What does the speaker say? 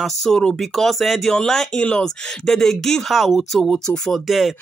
Sorrow because the online in-laws, they give her woto woto for there.